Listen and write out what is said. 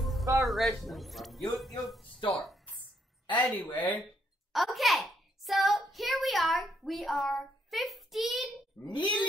Inspiration from YouTube Shorts. Anyway. Okay, so here we are. We are 15 million.